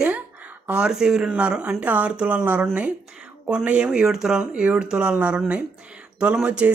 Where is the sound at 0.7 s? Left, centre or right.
Centre.